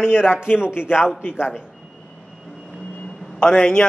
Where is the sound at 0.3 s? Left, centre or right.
Centre.